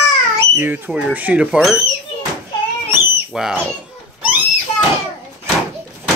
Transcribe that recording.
You tore your sheet apart. Wow.